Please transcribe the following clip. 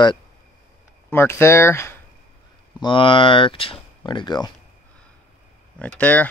But mark there, marked, where'd it go? Right there.